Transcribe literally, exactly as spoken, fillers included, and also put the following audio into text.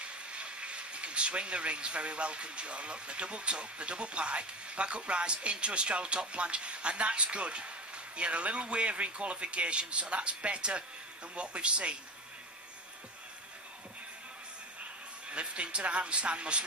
He can swing the rings very well, can Joe. Look, the double tuck, the double pike, back up rise into a straddle top planche, and that's good. He had a little wavering qualification, so that's better than what we've seen. Lift into the handstand must